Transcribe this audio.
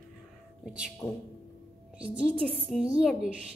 Ждите следующий.